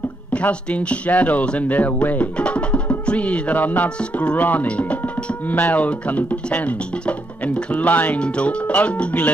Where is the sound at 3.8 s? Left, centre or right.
Centre.